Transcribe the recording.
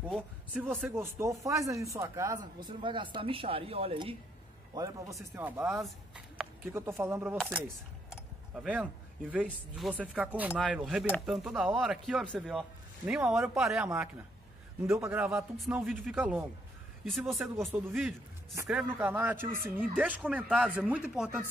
Se você gostou, faz aí em sua casa, você não vai gastar mixaria, olha aí. Olha pra vocês terem uma base. O que que eu tô falando pra vocês? Tá vendo? Em vez de você ficar com o nylon rebentando toda hora, aqui ó, pra você ver, ó. Nem uma hora eu parei a máquina. Não deu pra gravar tudo, senão o vídeo fica longo. E se você não gostou do vídeo, se inscreve no canal e ativa o sininho, deixa comentários, é muito importante.